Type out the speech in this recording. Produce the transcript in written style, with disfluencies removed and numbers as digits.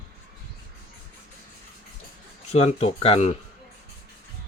ส่วนตัวกัน